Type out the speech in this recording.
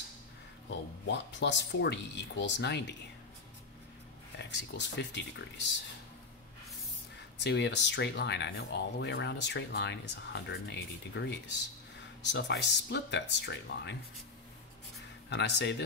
Well, what plus 40 equals 90? X equals 50 degrees. Say we have a straight line. I know all the way around a straight line is 180 degrees. So if I split that straight line, and I say this